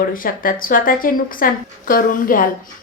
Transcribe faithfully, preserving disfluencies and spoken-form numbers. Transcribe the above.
पडू शकतात. स्वतःचे नुकसान करून घ्याल.